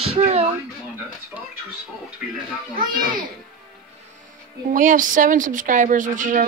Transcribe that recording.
True. We have 7 subscribers, which is our